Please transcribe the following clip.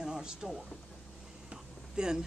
In our store. Then.